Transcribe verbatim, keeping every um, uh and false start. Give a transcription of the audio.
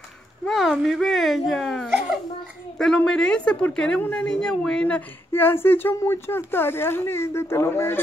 Mami, bella. Te lo mereces porque eres una niña buena y has hecho muchas tareas lindas, te lo mereces.